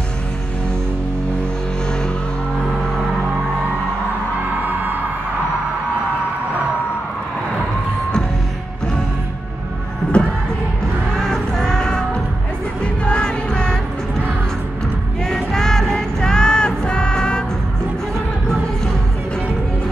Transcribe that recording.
Es instinto animal, quien la rechaza.